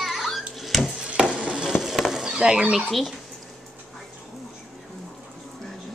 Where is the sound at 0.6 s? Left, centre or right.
Centre.